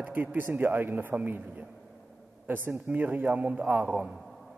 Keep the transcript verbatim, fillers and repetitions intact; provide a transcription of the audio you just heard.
Geht bis in die eigene Familie. Es sind Miriam und Aaron.